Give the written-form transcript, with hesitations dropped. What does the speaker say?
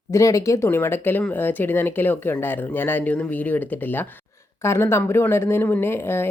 ഇതിനിടയ്ക്ക് തുണിമടക്കലും ചെടി നനയ്ക്കലും ഒക്കെ ഉണ്ടായിരുന്നു. ഞാൻ അതിന്റെ ഒന്നും വീഡിയോ എടുത്തിട്ടില്ല. കാരണം തമ്പുരു ഉണരുന്നതിന് മുന്നേ.